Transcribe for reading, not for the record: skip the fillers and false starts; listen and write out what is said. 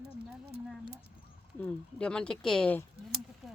เริ่มแล้วเริ่มงามแล้ว เดี๋ยวมันจะแก่ เดี๋ยวมันจะแก่